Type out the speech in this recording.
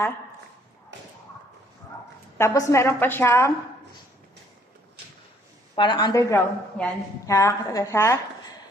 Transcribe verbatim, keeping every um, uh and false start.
Tapos meron pa siyang parang underground. Yan. Ha, ha.